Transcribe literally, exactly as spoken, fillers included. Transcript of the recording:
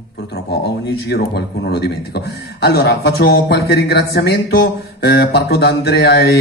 Purtroppo a ogni giro qualcuno lo dimentico. Allora, faccio qualche ringraziamento, eh, parto da Andrea e